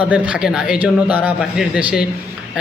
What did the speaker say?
তাদের থাকে না। এই জন্য তারা বাইরের দেশে।